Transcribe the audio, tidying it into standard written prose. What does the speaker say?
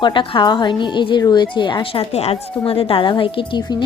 কটা খাওয়া হয়নি, এই যে রয়েছে। আর সাথে আজ তোমাদের দাদাভাইকে টিফিনে।